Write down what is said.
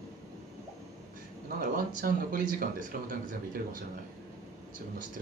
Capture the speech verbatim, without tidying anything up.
なんならワンチャン残り時間でスラムダンク全部いけるかもしれない。自分の知ってる。